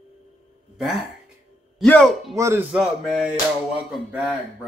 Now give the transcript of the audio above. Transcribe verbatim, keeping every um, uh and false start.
Back. Yo, what is up, man? Yo, welcome back, bro.